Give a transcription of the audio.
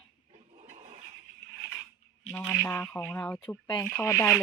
น้องอันดาของเราชุบแป้งทอดได้เลย